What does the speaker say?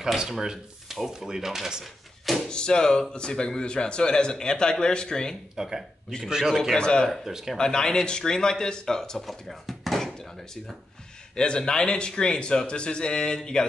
Customers hopefully don't miss it. So let's see if I can move this around. So it has an anti-glare screen. Okay. You can show the camera there. There's camera. A 9-inch screen like this. Oh, it's up off the ground. I tripped it under. See that? It has a 9-inch screen. So if this is in, you got a